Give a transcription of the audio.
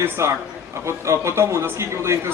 Лісах, а по тому, наскільки вона інтенсивна.